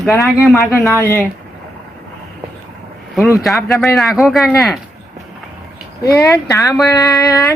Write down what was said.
ગરાકે મારે ના છે. થોડું ચાપ ચાપાઈ નાખો કાકા. એ ચા બનાયા.